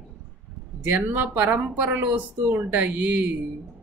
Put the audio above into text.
జన్మ పరంపరలు వస్తూ ఉంటాయి.